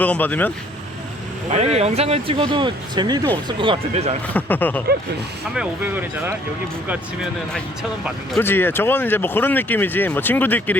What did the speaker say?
500원 받으면? 만약에 영상을 찍어도 재미도 없을 것 같은데, 잘. 3에 500원이잖아. 여기 물가 치면은 한 2,000원 받는 거야. 그지. 저거는 이제 뭐 그런 느낌이지. 뭐 친구들끼리.